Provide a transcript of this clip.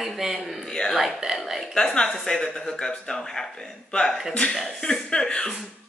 Even like that. Like, that's not to say that the hookups don't happen, but 'cause it does.